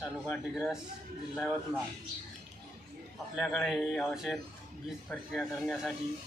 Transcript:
तालुका दिग्रस, जिल्हा यवतमाळ. आपल्याकडे हे औषध बीज प्रक्रिया करण्यासाठी.